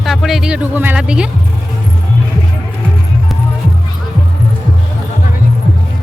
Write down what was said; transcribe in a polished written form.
তারপরে এদিকে ঢুকবো মেলার দিকে।